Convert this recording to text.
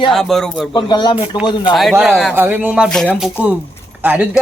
હા, બરોબર. પણ ગલ્લામાં એટલું બધું ના હા, એટલે હવે હું મારા ભૈયાને પૂછું, આર્યું જ.